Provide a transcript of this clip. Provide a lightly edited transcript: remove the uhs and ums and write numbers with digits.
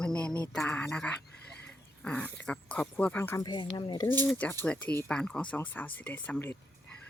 ให้แม่เมตตานะคะ กับครอบครัวพังคำแพงนำในเด้อจะเพื่อที่บ้านของสองสาวสิได้สำเร็จ